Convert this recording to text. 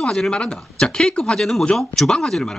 화재를 말한다. 자, K급 화재는 뭐죠? 주방 화재를 말합니다.